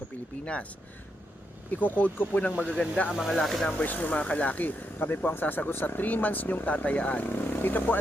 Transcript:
Pilipinas. Iko-code ko po ng magaganda ang mga lucky numbers nyo, mga kalaki. Kami po ang sasagot sa 3 months nyong tatayaan. Ito po.